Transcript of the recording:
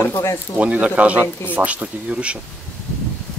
Врховен суд, Они да кажат зашто ќе ги рушат.